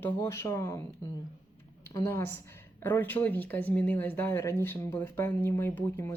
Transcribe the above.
Того, що у нас роль чоловіка змінилась, да, раніше ми були впевнені в майбутньому.